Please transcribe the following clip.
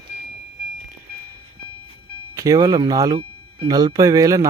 కేవలం 40,000.